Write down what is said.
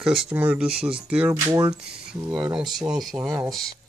Customer, this is their board. I don't see anything else.